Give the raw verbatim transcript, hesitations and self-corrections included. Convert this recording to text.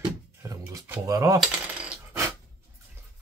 And we'll just pull that off.